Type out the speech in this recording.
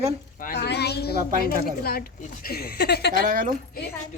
हे बघा, पाणी टाकालो. काय लागालो?